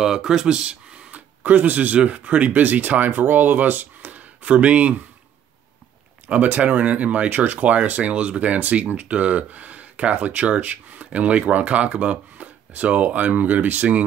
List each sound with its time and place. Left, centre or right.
0.0 s speech: centre; by 4.9 s right
6.2 s speech: right